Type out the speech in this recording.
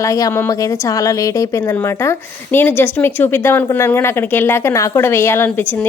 అలాగే అమ్మమ్మకైతే చాలా లేట్ అయిపోయిందనమాట. నేను జస్ట్ మీకు చూపిద్దాం అనుకున్నాను, కానీ అక్కడికి వెళ్ళాక నాకు కూడా వేయాలనిపించింది.